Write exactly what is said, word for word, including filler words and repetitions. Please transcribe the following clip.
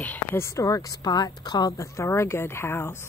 Historic spot called the Thorogood House.